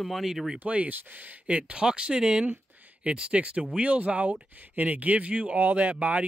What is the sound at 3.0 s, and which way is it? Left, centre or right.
Speech, right.